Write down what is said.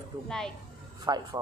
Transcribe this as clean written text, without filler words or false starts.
To Like. Fight for.